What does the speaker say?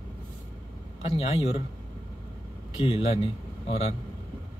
Kan nyayur. Gila nih orang.